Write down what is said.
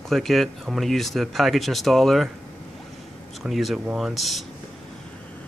Click it. I'm going to use the package installer. I'm just going to use it once.